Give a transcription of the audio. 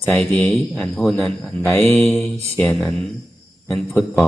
ၸႂ်တီႈဢၼ်ႁူႉၼၼ်ႉ ဢၼ်လႂ်သေဢၼ် မၼ်းၽုတ်းပေႃႇ